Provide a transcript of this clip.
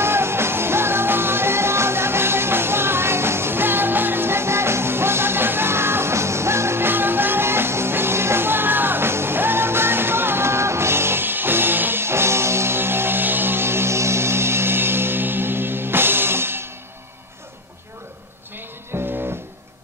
Change it, dude.